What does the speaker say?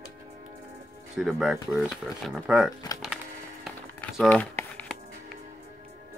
See the backwards fresh in the pack. So.